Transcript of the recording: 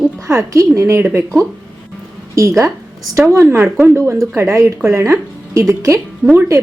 ಉಪ್ಪು ಹಾಕಿ ನೆನೆ ಇಡಬೇಕು. ಈಗ ಸ್ಟವ್ ಆನ್ ಮಾಡಿಕೊಂಡು ಒಂದು ಕಡಾಯಿ ಇಟ್ಕೊಳ್ಳೋಣ. ಇದಕ್ಕೆ 3.